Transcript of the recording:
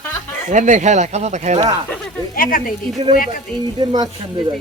এনে খাইলা, কাঁচাটা খাইলা। একাতেই দি, ইটের মাঝখান দিয়ে।